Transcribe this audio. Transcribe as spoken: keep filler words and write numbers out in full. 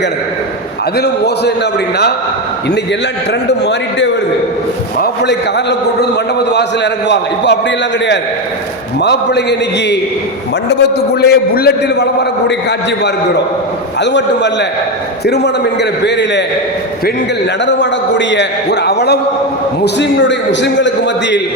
இருக்கிறது. அதிலும் மோசம் என்ன அப்படின்னா, இன்னைக்கு எல்லாம் ட்ரெண்ட் மாறிட்டே வருது. மாப்பிள்ளை காரில் கொண்டு வந்து மண்டபத்து வாசல் இறக்குவாங்க. இப்போ அப்படியெல்லாம் கிடையாது. மாப்பிள்ளைங்க இன்னைக்கு மண்டபத்துக்குள்ளேயே புல்லட்டில் வலம் வரக்கூடிய காட்சியை பார்க்கிறோம். அது மட்டுமல்ல, திருமணம் என்கிற பேரிலே பெண்கள் நடனமாடக்கூடிய ஒரு அவலம் முஸ்லிம்களுடைய முஸ்லிம்களுக்கு மத்தியில்.